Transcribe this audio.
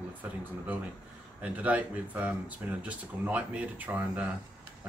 The fittings in the building. And to date, it's been a logistical nightmare to try and